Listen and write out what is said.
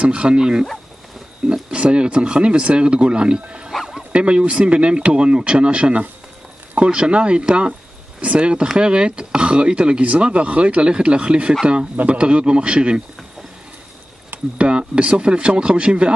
צנחנים, סיירת צנחנים וסיירת גולני. הם היו עושים ביניהם תורנות שנה שנה. כל שנה הייתה סיירת אחרת אחראית על הגזרה ואחראית ללכת להחליף את הבטריות במכשירים. בסוף 1954.